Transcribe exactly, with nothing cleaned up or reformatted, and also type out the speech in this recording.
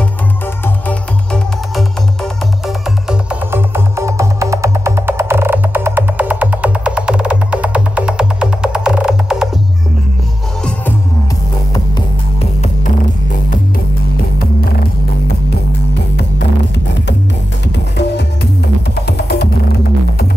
(no speech)